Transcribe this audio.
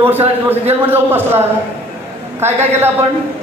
वर्ष 2.5 वर्ष जेलमध्ये जाऊन बसला. काय काय केलं आपण?